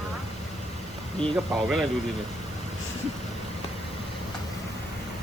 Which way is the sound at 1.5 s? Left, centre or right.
Centre.